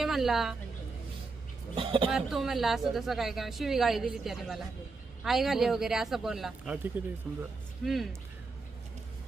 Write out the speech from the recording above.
म्हणला मारतो म्हणला, असं तसं काय काय शिवी गाळी दिली त्याने मला, आई घाली वगैरे असं बोलला. हा, ठीक आहे, ते समजा. हम्म.